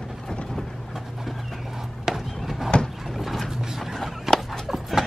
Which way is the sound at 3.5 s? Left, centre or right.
Centre.